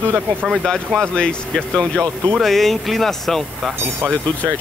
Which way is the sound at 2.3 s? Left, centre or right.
Centre.